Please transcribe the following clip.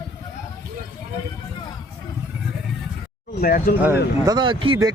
দাদা কি?